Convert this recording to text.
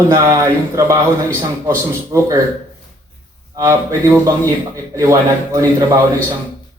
Na yung trabaho ng isang customs broker, pwede mo bang ipakipaliwanag kung ano yung trabaho ng isang